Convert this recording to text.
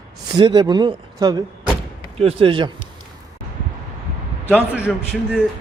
Size de bunu tabi göstereceğim. Cansucuğum, şimdi